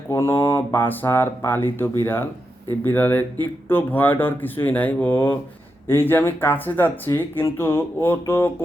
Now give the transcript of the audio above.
কোনো বাসার পালিত বিড়াল। এই বিড়ালের একটু ভয় ডর কিছুই নাই। ও এই যে আমি কাছে যাচ্ছি, কিন্তু ও তো।